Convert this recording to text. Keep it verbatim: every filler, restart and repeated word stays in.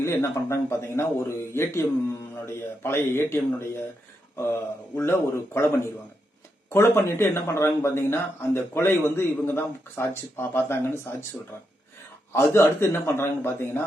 என்ன பண்றாங்கன்னு பார்த்தீங்கன்னா, ஒரு ஏடிஎம் பழைய ஏடிஎம் உள்ள ஒரு கொலை பண்ணிடுவாங்க. கொலை பண்ணிட்டு என்ன பண்றாங்கன்னு பார்த்தீங்கன்னா, அந்த கொலை வந்து இவங்க தான் சாட்சி பா- பார்த்தாங்கன்னு சாட்சி சொல்றாங்க. அது அடுத்து என்ன பண்றாங்கன்னு பார்த்தீங்கன்னா.